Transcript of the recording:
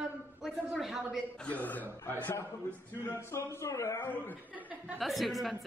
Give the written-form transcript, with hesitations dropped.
Like some sort of halibut. Yellowtail. All right, so it was tuna. Some sort of halibut. That's too expensive.